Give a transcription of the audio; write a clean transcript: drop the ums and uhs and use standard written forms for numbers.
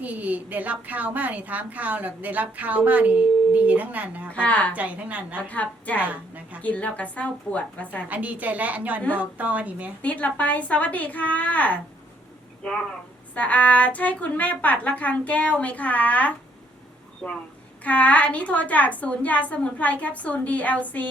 ที่ได้รับข่าวมานี่ถามข่าวแล้วได้รับข่าวมานี่ดีทั้งนั้นนะคะประทับใจทั้งนั้นนะ ประทับใจ ค่ะนะคะ กินแล้วก็เศร้าปวดว่าซั่น อันดีใจและอันย้อนบอกต่อนี่ไหม ติดละไป สวัสดีค่ะ จ้า สะอาใช่คุณแม่ปัดระฆังแก้วไหมคะ จ้า ค่ะ อันนี้โทรจากศูนย์ยาสมุนไพรแคปซูล DLC.